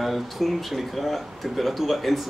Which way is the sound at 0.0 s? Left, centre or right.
Centre.